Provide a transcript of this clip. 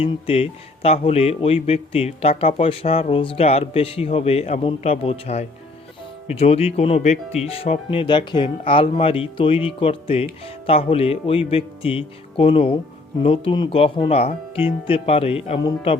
কিনতে, তাহলে ওই ব্যক্তির টাকা পয়সা রোজগার বেশি হবে এমনটা বোঝায়। যদি কোনো ব্যক্তি স্বপ্নে দেখেন আলমারি তৈরি করতে, তাহলে ওই ব্যক্তি কোনো নতুন গহনা কিনতে পারে এমনটা।